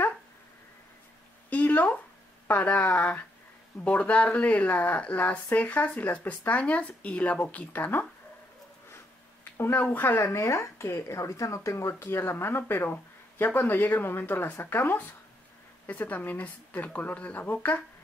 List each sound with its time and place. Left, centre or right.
1.5 s a sound: left
2.4 s speech: left
8.9 s a sound: left
9.9 s speech: left
10.2 s speech: left
15.9 s speech: left